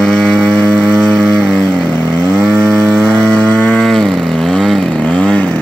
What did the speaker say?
(no speech)